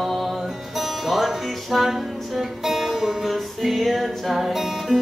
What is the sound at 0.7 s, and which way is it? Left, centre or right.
Music, centre.